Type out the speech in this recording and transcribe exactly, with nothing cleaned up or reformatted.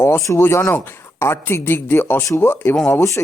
অশুভজনক, আর্থিক দিক দিয়ে অশুভ এবং অবশ্যই।